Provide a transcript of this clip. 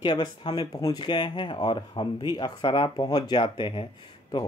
की अवस्था में पहुंच गए हैं और हम भी अक्सर पहुंच जाते हैं। तो।